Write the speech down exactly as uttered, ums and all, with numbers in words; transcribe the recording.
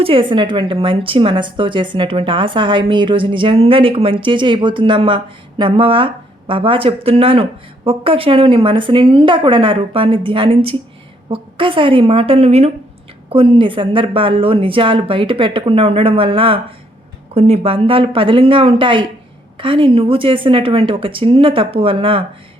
చేసినటువంటి మంచి మనసుతో చేసినటువంటి ఆ సహాయం ఈరోజు నిజంగా నీకు మంచి చేయబోతుందమ్మా. నమ్మవా? బాబా చెప్తున్నాను, ఒక్క క్షణం నీ మనసు నిండా కూడా నా రూపాన్ని ధ్యానించి ఒక్కసారి ఈ మాటలను విను. కొన్ని సందర్భాల్లో నిజాలు బయట పెట్టకుండా ఉండడం వలన కొన్ని బంధాలు పదిలంగా ఉంటాయి. కానీ నువ్వు చేసినటువంటి ఒక చిన్న తప్పు వలన.